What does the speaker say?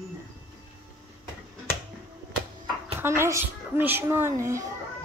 5 מ-8.